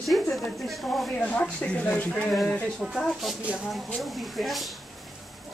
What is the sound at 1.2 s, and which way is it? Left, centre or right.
Speech, centre.